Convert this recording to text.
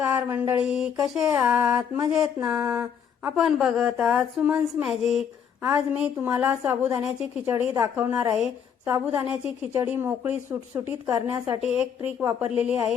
नमस्कार मंडळी, कसे आहात? मजेत ना? आपण बघत आहात सुमन्स मॅजिक. आज मी तुम्हाला साबुदाण्याची खिचडी दाखवणार आहे. साबुदाण्याची खिचडी मोकळी सुटसुटीत करण्यासाठी एक ट्रिक वापरलेली आहे.